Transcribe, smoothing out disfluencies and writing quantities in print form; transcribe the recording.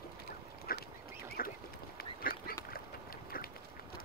(no speech)